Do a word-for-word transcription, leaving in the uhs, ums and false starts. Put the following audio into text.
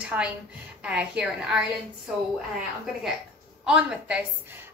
Time uh, here in Ireland. So uh, I'm going to get on with this.